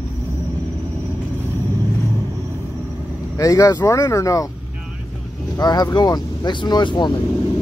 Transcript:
Hey, you guys running or no? No, I'm just going. All right, have a good one. Make some noise for me.